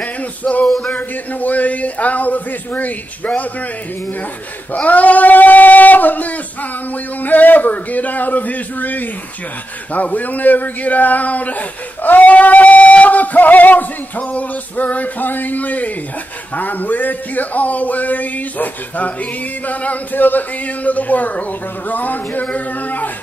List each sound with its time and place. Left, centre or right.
0.0 s music: left
0.9 s speech: left
4.7 s speech: left